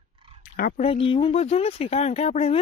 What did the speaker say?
આપણે એવું બધું નથી, કારણ કે આપણે.